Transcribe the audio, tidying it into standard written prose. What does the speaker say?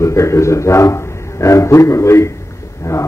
The pictures in town, and frequently.